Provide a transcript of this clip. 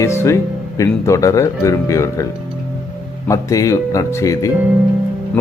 இயேசுவை பின்தொடர விரும்பியவர்கள். மத்தேயு நற்செய்தி.